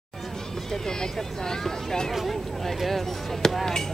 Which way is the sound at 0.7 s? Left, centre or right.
Left.